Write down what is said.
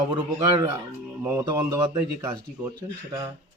উপকার মমতা বন্দ্যোপাধ্যায় যে কাজটি করছেন সেটা।